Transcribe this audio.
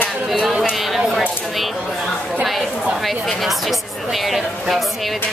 That move, and unfortunately my fitness just isn't there to stay within.